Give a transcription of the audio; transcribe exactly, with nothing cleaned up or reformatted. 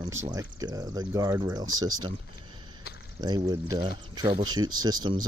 Like uh, the guardrail system. They would uh, troubleshoot systems.